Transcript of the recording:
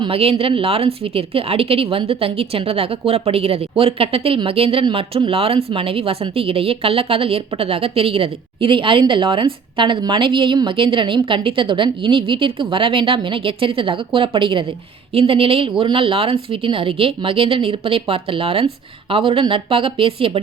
Mahendran Lawrence வீட்டிற்கு அடிக்கடி வந்து தங்கிச் சென்றதாக கூறப்படுகிறது. ஒரு கட்டத்தில் மகேந்திரன் மற்றும் லாரன்ஸ் மனைவி வசந்தி இடையே கள்ளக்காதல் ஏற்பட்டதாக தெரிகிறது. இதை அறிந்த லாரன்ஸ் தனது மனைவியையும் மகேந்திரனையும் கண்டித்ததுடன் இனி வீட்டிற்கு வர வேண்டாம் என எச்சரித்ததாக கூறப்படுகிறது. இந்த நிலையில் ஒருநாள் லாரன்ஸ் வீட்டின் அருகே மகேந்திரன் இருப்பதை பார்த்த லாரன்ஸ் அவருடன் நட்பாக பேசியபடி.